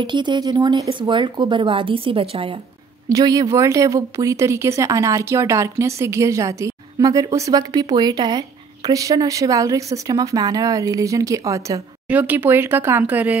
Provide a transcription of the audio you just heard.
ही थे जिन्होंने इस वर्ल्ड को बर्बादी से बचाया। जो ये वर्ल्ड है वो पूरी तरीके से अनार्की और डार्कनेस से घिर जाती, मगर उस वक्त भी पोएट आए, क्रिश्चियन और शिवालरिक system of manner और रिलीजन के ऑथर, जो कि पोएट का काम कर रहे।